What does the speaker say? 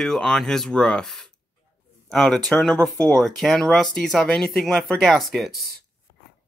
On his roof. Out of turn number 4, can Rusties have anything left for gaskets?